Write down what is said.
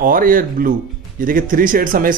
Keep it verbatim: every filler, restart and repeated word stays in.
और ये ब्लू। ये देखिए थ्री शेड्स हमें।